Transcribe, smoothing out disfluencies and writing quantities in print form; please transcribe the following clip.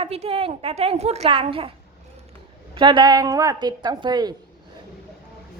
พี่เท่ง ตาเท่งพูดกลางค่ะ แสดงว่าติดทั้งเพ